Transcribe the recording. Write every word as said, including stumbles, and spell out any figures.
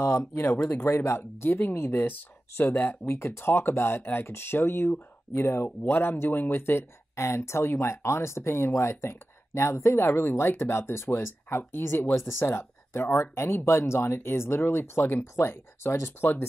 Um, you know, really great about giving me this so that we could talk about it and I could show you, you know, what I'm doing with it and tell you my honest opinion, what I think. Now, the thing that I really liked about this was how easy it was to set up. There aren't any buttons on it. It is literally plug and play. So I just plug the